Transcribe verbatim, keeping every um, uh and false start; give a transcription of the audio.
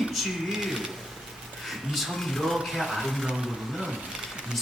있지. 이 성이 이렇게 아름다운 걸 보면 이